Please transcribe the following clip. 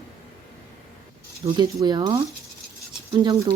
녹여주고요. 10분 정도.